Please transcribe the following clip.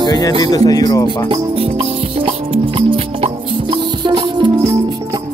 Ganyan dito sa Europa.